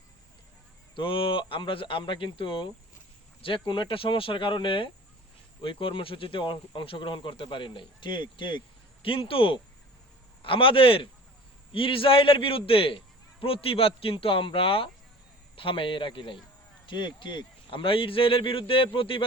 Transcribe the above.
তো আমরা কিন্তু যে কোনো একটা সমস্যার কারণে ওই কর্মসূচিতে অংশগ্রহণ করতে পারি নাই। ঠিক ঠিক। কিন্তু আমাদের ইসরায়েলের বিরুদ্ধে প্রতিবাদ কিন্তু আমরা থামাইয়ে রাখি নাই। ঠিক ঠিক। আমরা ইসরায়েলের বিরুদ্ধে প্রতিবাদ।